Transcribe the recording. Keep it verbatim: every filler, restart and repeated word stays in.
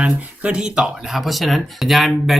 เคลื่อนที่ต่อนะครับ เพราะฉะนั้นสัญญาณ